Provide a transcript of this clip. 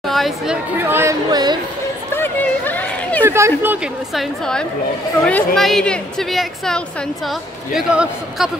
Guys, look who I am with. It's Becky. We're both vlogging at the same time. But we have made it to the ExCeL Centre. We've got a couple of